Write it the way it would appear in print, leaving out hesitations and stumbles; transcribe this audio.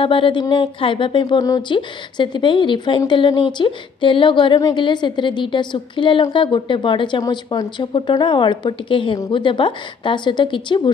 ବାର ଦିନେ ଖାଇବା ପାଇଁ ବନାଉଛି, ସେଥିପାଇଁ ରିଫାଇନ୍ ତେଲ ନେଇଛି। ତେଲ ଗରମ ହେଇଗଲେ ସେଥିରେ 2ଟା ଶୁଖିଲା ଲଙ୍କା, ଗୋଟେ ବଡ଼ ଚାମଚ ପଞ୍ଚ ଫୁଟଣ ଆଉ ଅଳ୍ପ ଟିକେ ହେଙ୍ଗୁ ଦେବା, ତା ସହିତ କିଛି।